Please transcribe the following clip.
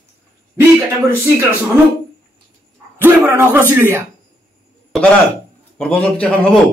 B category C class মানুহ। জোরে বড় নকরা ছিল ইয়া। দরকার মোর বছর পিঠা খান হবো।